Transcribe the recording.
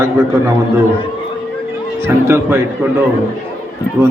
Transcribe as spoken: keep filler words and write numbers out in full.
ಆಗಬೇಕು ಅನ್ನೋ ಒಂದು ಸಂಕಲ್ಪ ಇಟ್ಕೊಂಡು.